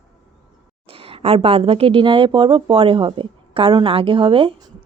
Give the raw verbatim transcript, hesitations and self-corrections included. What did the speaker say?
আর বাদবাকি ডিনারের পর্ব পরে হবে, কারণ আগে হবে।